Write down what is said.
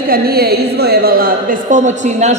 Nije izvojevala bez pomoći.